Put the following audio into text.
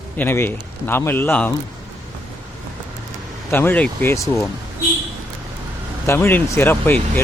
எனவே நாமெல்லாம் தமிழை பேசுவோம், தமிழின் சிறப்பை.